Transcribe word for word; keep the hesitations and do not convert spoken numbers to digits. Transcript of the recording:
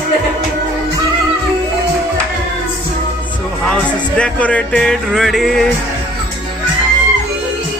So house is decorated, ready.